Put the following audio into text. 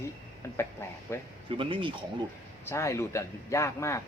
มันแปลกๆเว้ย คือมันไม่มีของหลุด ใช่หลุดแต่ยากมาก